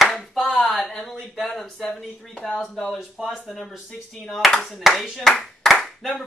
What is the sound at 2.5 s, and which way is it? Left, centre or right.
Speech, centre.